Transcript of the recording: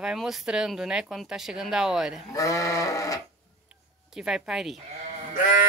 Vai mostrando, né, quando tá chegando a hora que vai parir.